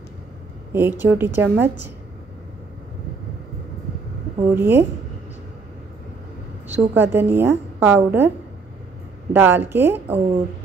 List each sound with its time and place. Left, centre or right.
0.7 s a woman's voice: centre
4.6 s a woman's voice: centre
6.7 s a woman's voice: centre
9.3 s a woman's voice: centre